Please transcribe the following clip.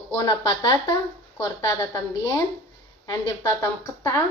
Una patata cortada también. عندي بطاطا مقطعه.